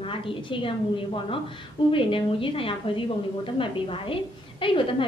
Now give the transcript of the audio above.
ဒီအခြေခံမူတွေပေါ့နော်ဥပဒေနဲ့ငွေကြေးဆိုင်ရာဖွဲ့စည်းပုံတွေကိုသတ်မှတ်ပေးပါတယ်။အဲ့လိုသတ်မှတ်